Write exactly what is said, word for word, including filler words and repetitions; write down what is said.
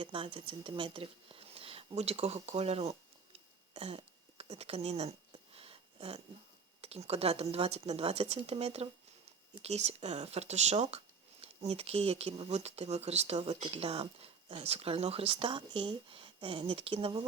п'ятнадцять сантиметрів, будь-якого кольору тканина таким квадратом двадцять на двадцять сантиметрів, якийсь фартушок, нитки, які ви будете використовувати для сакрального хреста, і нитки на волосся.